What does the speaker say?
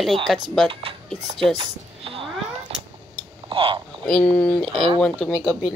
Like cats, but it's just when I want to make a